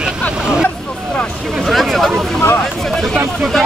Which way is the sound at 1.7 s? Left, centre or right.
Centre.